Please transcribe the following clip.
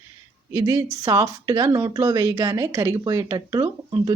ఇది సాఫ్ట్గా నోట్లో వేయగానే కరిగిపోయేటట్లు ఉంటుంది.